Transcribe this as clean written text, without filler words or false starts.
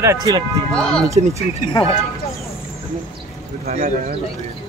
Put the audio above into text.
अच्छी लगती है। नीचे नीचे नीचे। खाना।